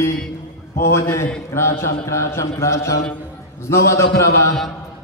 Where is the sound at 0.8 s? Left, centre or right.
Left.